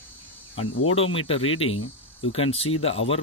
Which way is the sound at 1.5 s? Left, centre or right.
Left.